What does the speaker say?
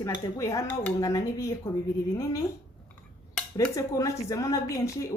Nateguye hano bungana n'ibiyiko 2 binini, uretse ko unashyizemo na bwinshi.